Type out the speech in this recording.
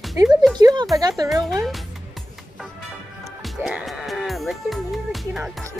These would be cute if I got the real ones. Yeah, look at me looking all cute.